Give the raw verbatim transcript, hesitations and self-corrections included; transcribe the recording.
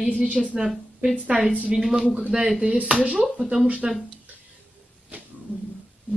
Если честно, представить себе не могу, когда это я свяжу, потому что